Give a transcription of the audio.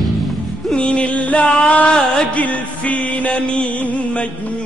مين اللي عاقل فينا مين مجنون.